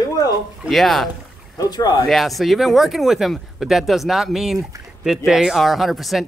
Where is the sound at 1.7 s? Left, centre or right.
Left.